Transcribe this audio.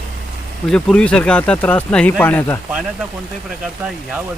म्हणजे पूर्वीसारखा आता त्रास नाही पाण्याचा? पाण्याचा कोणत्याही प्रकारचा ह्या.